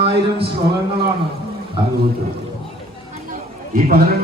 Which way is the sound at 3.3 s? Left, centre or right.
Right.